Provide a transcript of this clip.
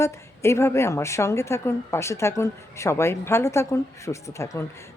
এইভাবে আমার সঙ্গে থাকুন, পাশে থাকুন, সবাই ভালো থাকুন, সুস্থ থাকুন।